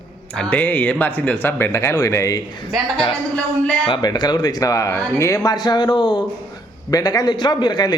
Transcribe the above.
అంటే ఏం మార్చింది తెలుసా? బెండకాయలు పోయినాయి. బెండకాయలు ఎందుకులే ఉండలే. బెండకాయలు కూడా తెచ్చినావా? ఇంకేం మార్చినావే నువ్వు? బెండకాయలు తెచ్చినావా, బీరకాయలు?